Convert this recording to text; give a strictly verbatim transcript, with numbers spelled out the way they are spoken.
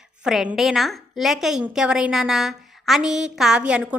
ఫ్రెండేనా లేక ఇంకెవరైనానా అని కావ్య అనుకుంటూ.